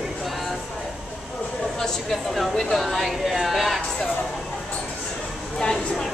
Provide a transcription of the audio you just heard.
Glass. Well, plus you've got the window light in the back, so. Yeah, I just want.